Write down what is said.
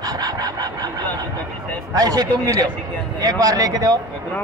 ऐसे तुम भी लो, एक बार लेके दो।